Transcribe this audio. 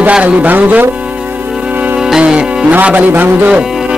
Didar Ali Bhangujo ۽ Nawab Ali Bhangujo.